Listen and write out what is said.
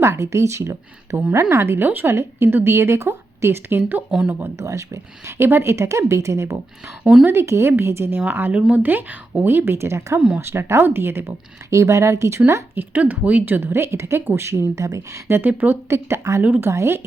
বাড়িতেই ছিল, তোমরা না দিলেও চলে, কিন্তু দিয়ে দেখো টেস্ট কিন্তু অনবদ্য আসবে। এবার এটাকে বেটে নেব। অন্যদিকে ভেজে নেওয়া আলুর মধ্যে ওই বেটে রাখা মশলাটাও দিয়ে দেব। এবার আর কিছু না, একটু ধৈর্য ধরে এটাকে কষিয়ে নিতে হবে, যাতে প্রত্যেকটা আলুর গায়ে।